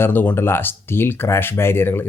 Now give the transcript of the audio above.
ചേർന്നുകൊണ്ടുള്ള steel crash ബാരിയറുകൾ.